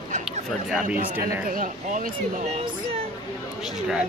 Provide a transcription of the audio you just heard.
For Gabby's dinner. Always lost. She's graduating.